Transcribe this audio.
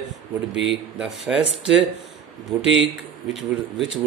would be the first boutique which would.